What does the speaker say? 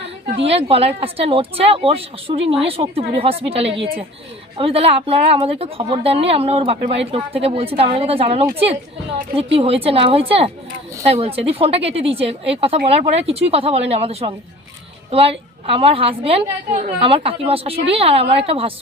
দিয়ে গলার কাছটা নড়ছে, ওর শাশুড়ি নিয়ে শক্তিপুরি হসপিটালে গিয়েছে। আমি তাহলে আপনারা আমাদেরকে খবর দেননি, আমরা ওর বাপের বাড়ির লোক থেকে বলছি, তো আমাদের কথা জানানো উচিত যে কি হয়েছে না হয়েছে। তাই বলছে, দিয়ে ফোনটা কেটে দিয়েছে। এই কথা বলার পরে আর কিছুই কথা বলেনি আমাদের সঙ্গে। এবার আমার হাজবেন্ড, আমার কাকিমা শাশুড়ি আর আমার একটা ভাসুর।